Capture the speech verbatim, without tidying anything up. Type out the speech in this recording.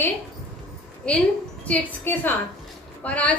इन chits के साथ। और आज।